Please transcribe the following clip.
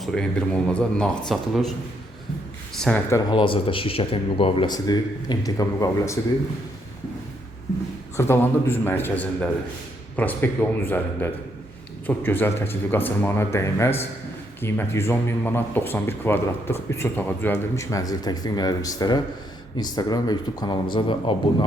Sonra endirim olunacaq, nağd satılır. Sənədlər hal-hazırda şirkətin müqaviləsidir, MTK müqaviləsidir. Xırdalanda düz mərkəzindədir. Prospekt yolunun üzərindədir. Çox gözəl təklifi qaçırmağına dəyməz. Qiymət 110 min manat, 91 kvadratlıq 3 otağa düzəldilmiş mənzil təqdim elədim sizlərə. Instagram və YouTube kanalımıza da abunə.